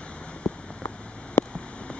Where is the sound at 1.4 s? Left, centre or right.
Left.